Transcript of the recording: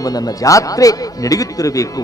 ನನ್ನ ಜಾತ್ರೆ ನಡೆಯುತ್ತಿರಬೇಕು.